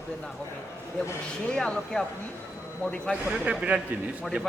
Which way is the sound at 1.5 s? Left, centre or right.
Centre.